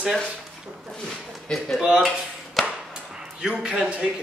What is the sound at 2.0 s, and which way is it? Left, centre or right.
Chop, centre.